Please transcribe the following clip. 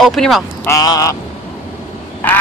Open your mouth.